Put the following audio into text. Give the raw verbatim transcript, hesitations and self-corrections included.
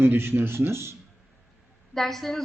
Düşünürsünüz? Derslerin.